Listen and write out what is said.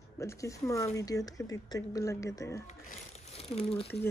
بلکہ شما ویڈیو تک دیتگ بھی لگتگ۔ منی وتی۔